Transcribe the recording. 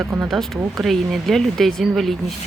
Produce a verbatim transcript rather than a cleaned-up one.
Законодавство України для людей з інвалідністю.